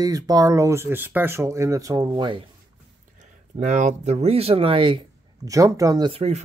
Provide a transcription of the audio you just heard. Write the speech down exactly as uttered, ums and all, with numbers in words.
These Barlows is special in its own way. Now, the reason I jumped on the three